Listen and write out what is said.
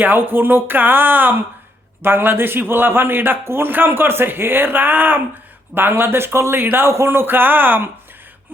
এও কোনো কাম? বাংলাদেশি পোলাপান এটা কোন কাম করছে? হে রাম, বাংলাদেশ করলে এটাও কোনো কাম?